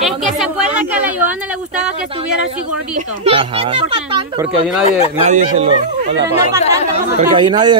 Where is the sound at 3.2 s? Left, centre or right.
Right.